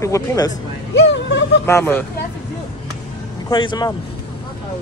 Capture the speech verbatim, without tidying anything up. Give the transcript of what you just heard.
With peanuts? Yeah, mama. Mama. You crazy, mama?